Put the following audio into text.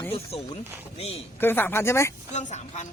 3.0 นี่ เครื่อง3,000ใช่ไหม เครื่อง 3,000